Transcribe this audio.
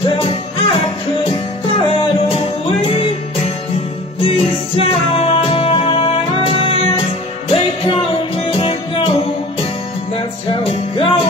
That I could fight away these times. They come and they go. That's how it goes.